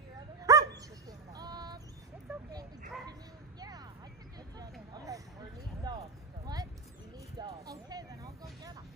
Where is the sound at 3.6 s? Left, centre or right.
Centre.